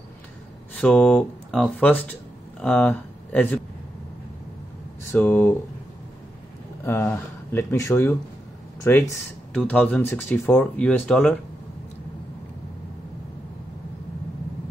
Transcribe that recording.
So first, let me show you trades 2064 US dollar.